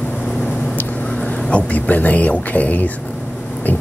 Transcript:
Hope you've been a-okay and